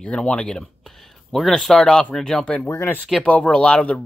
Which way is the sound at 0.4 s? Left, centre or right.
Centre.